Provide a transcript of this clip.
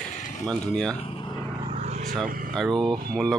ইমান ধুনীয়া চাওক। আৰু মোৰ লগত।